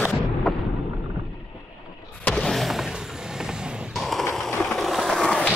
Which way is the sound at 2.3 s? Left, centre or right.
Centre.